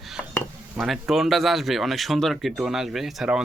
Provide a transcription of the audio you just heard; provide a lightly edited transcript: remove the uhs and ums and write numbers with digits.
মানে টোনটা যা আসবে অনেক সুন্দর একটি টোন আসবে। এছাড়া।